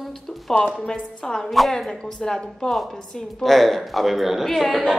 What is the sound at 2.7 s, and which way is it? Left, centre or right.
A woman's voice, centre.